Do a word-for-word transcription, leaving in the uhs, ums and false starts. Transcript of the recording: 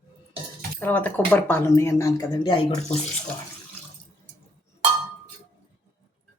తర్వాత కొబ్బరి పాలు ఉన్నాయి అన్నాను కదండి, అవి కూడా పోసేసుకోవాలి.